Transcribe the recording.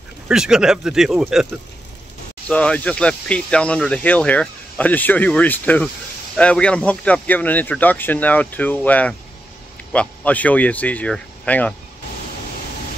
We're just gonna have to deal with it. So I just left Pete down under the hill here. I'll just show you where he's to. We got him hooked up, giving an introduction now to, well, I'll show you, it's easier. Hang on.